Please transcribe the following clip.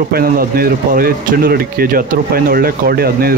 ರೂಪಾಯಿಂದ 15 ರೂಪಾಯಿ. ಚೆಂಡು rate KG 10 ರೂಪಾಯಿಂದ ಒಳ್ಳೆ ಕ್ವಾಲಿಟಿ 15.